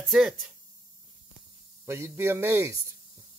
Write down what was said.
That's it. But you'd be amazed.